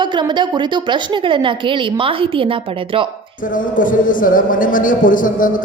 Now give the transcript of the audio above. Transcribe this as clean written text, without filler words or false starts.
ಕ್ರಮದ ಕುರಿತು ಪ್ರಶ್ನೆಗಳನ್ನ ಕೇಳಿ ಮಾಹಿತಿಯನ್ನ ಪಡೆದ್ರು. ಸರ್, ಒಂದು ಕ್ವಶನ್ ಇದೆ ಸರ್. ಮನೆ ಮನೆಗೆ ಪೊಲೀಸ್ ಅಂತ.